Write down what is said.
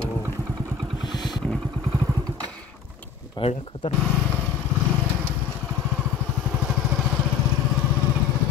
बड़ा खतरनाक।